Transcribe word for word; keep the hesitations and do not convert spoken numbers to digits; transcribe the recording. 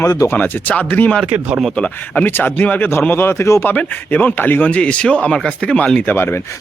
আমাদের দোকান আছে, চাঁদনি মার্কেট ধর্মতলা। আপনি চাঁদনি মার্কেট ধর্মতলা থেকেও পাবেন এবং টালিগঞ্জে এসেও আমার কাছ থেকে মাল নিতে পারবেন।